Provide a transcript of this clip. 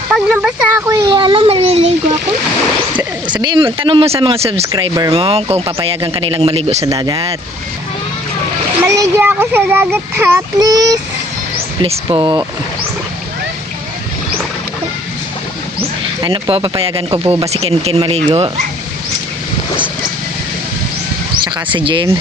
Pag nabasa ako, eh, ano, maliligo ako. Sabihin mo, tanong mo sa mga subscriber mo kung papayagan kanilang maligo sa dagat. Maligo ako sa dagat ha, please. Please po. Ano po, papayagan ko po ba si Kenken maligo? Tsaka si James.